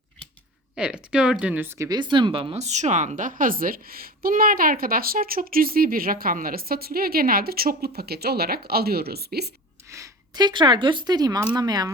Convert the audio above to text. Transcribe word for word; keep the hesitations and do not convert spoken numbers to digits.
Evet, gördüğünüz gibi zımbamız şu anda hazır. Bunlar da arkadaşlar çok cüzi bir rakamlara satılıyor. Genelde çoklu paket olarak alıyoruz biz. Tekrar göstereyim anlamayan.